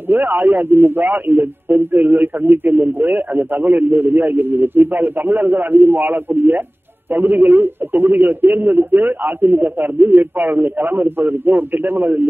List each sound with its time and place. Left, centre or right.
0.1 s a man's voice: right